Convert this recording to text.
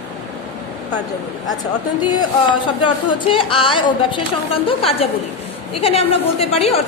কার্যাবলী। আচ্ছা, অর্থনীতি শব্দের অর্থ হচ্ছে আয় ও ব্যবসা সংক্রান্ত কার্যাবলী। এখানে আমরা বলতে পারি।